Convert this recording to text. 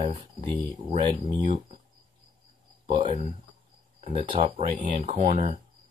Have the red mute button in the top right hand corner.